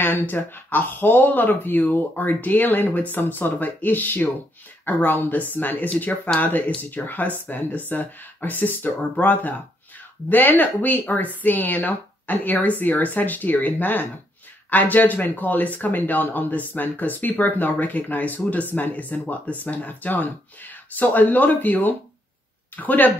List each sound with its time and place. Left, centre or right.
0.0 s speech: left